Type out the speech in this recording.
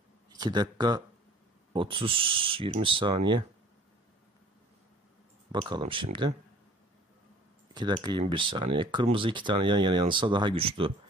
2 dakika 30 20 saniye. Bakalım şimdi. 2 dakika 21 saniye. Kırmızı iki tane yan yana yansa daha güçlü.